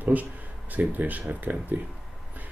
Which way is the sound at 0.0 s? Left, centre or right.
Right.